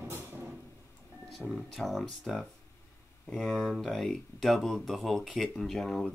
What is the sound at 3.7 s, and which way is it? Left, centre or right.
Speech, centre.